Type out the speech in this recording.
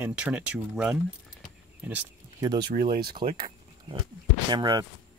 And turn it to run, and just hear those relays click. Camera.